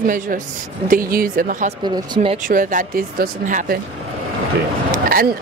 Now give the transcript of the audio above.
Measures they use in the hospital to make sure that this doesn't happen. Okay. And